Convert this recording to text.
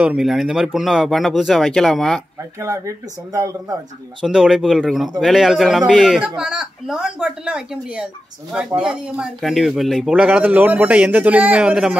ஒரு மீன் இந்த மாதிரி பண்ண புதுசாக வைக்கலாமா? வைக்கலாம். வீட்டு சொந்த ஆள் இருந்தா வச்சுக்கலாம். சொந்த உழைப்புகள் இருக்கணும். வேலையாட்கள் நம்பி லோன் போட்டுலாம் வைக்க முடியாது, வட்டி அதிகமா இருக்கு. கண்டிப்பா இல்லை. இப்போ உள்ள காலத்தில் லோன் போட்டால் எந்த தொழிலுமே வந்து நம்ம.